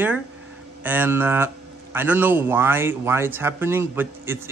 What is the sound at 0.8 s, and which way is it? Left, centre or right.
Speech, centre.